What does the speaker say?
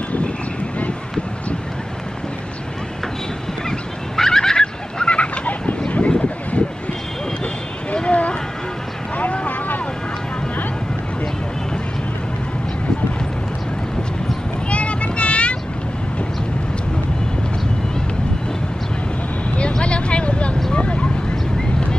Vậy là phải leo thang một lần nữa.